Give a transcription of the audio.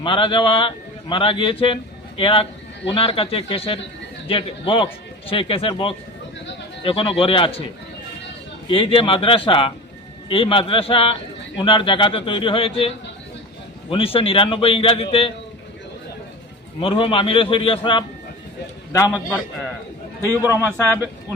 মারা গিয়েছেন। এরা ওনার কাছে ক্যাশের যে বক্স, সেই ক্যাশের বক্স এখনও ঘরে আছে। এই যে মাদ্রাসা, এই মাদ্রাসা ওনার জায়গাতে তৈরি হয়েছে 1999 ইংরাজিতে। মরহুম আমির শরিয়া সাহেব দামদ তৈয়বুর রহমান সাহেব।